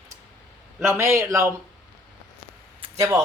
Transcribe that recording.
เราจะบอก